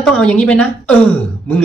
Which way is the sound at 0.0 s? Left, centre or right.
Centre.